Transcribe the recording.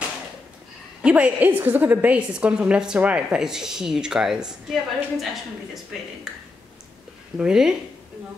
Yeah, but it is, because look at the base. It's gone from left to right. That is huge, guys. Yeah, but I don't think it's actually going to be this big. Really? No.